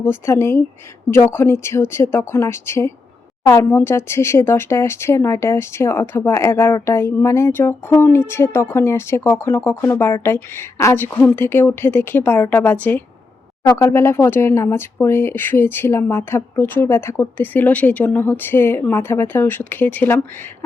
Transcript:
অবস্থা নেই, যখন ইচ্ছে হচ্ছে তখন আসছে। তার মন চাচ্ছে সে 10টায় আসছে, 9টায় আসছে অথবা 11টায়, মানে যখন ইচ্ছে তখনই আসছে, কখনো কখনো 12টায়। আজ ঘুম থেকে উঠে দেখি 12টা বাজে। সকালবেলা ফজরের নামাজ পড়ে শুয়েছিলাম, মাথা প্রচুর ব্যথা করতেছিল, সেই জন্য হচ্ছে মাথা ব্যথার ওষুধ খেয়েছিলাম।